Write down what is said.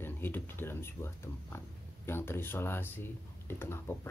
Dan hidup di dalam sebuah tempat yang terisolasi di tengah peperangan.